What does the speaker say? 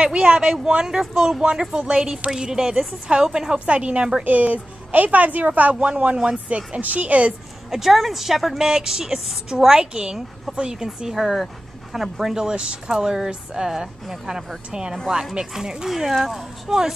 We have a wonderful, wonderful lady for you today. This is Hope, and Hope's ID number is A5051116, and she is a German Shepherd mix. She is striking. Hopefully you can see her kind of brindle-ish colors, you know, kind of her tan and black mix in there. Yeah, want to